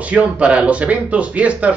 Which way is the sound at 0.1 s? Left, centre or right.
Right.